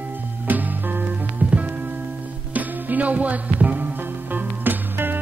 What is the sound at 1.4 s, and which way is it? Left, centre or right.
Music, right.